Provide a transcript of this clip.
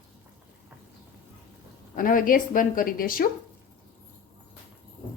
અને હવે ગેસ બંધ કરી દેશું.